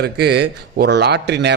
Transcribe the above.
ஒரு லாட்ரி நேரம்.